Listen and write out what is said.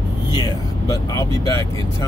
Yeah, but I'll be back in time.